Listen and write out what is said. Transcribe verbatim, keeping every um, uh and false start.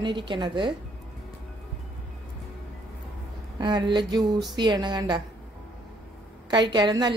ഇരിക്കണത്. നല്ല ജ്യൂസിയാണ് കണ്ട, കഴിക്കാനും നല്ല.